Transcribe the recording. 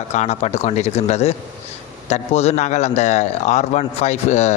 காணப்பட்டு கொண்டிருக்கின்றது. தற்போது நாங்கள் அந்த R15.